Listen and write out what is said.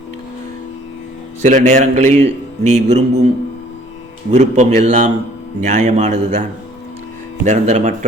சில நேரங்களில் நீ விரும்பும் விருப்பம் எல்லாம் நியாயமானதுதான். நிரந்தரமற்ற.